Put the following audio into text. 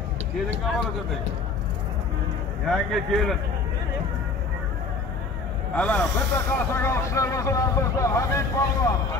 Kelinga borasan. Yangi kelin. Ana, bitta qarsak olqishlar bo'lsin, aziz do'stlar. Habib polvon.